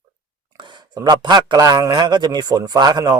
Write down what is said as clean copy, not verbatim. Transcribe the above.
สำหรับภาคกลางนะฮะก็จะมีฝนฟ้าคะนอง